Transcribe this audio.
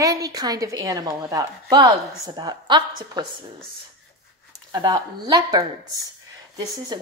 Any kind of animal, about bugs, about octopuses, about leopards. This is a